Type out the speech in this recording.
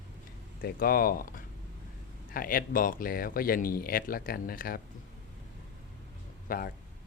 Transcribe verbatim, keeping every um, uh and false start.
แต่ก็ ถ้าแอดบอกแล้วก็อย่าหนีแอดละกันนะครับ ฝาก